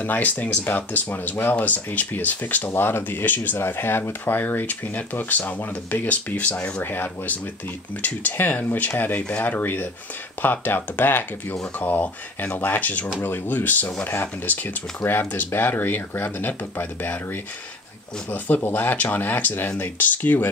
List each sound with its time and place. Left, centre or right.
0.0 s speech: left
6.8 s speech: left